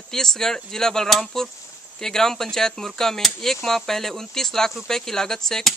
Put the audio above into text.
छत्तीसगढ़ जिला बलरामपुर के ग्राम पंचायत मुर्का में एक माह पहले 29 लाख रुपए की लागत से।